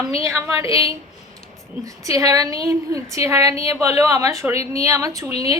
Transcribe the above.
আমি আমার এই চেহারা নিয়ে বলো, আমার শরীর নিয়ে, আমার চুল নিয়ে।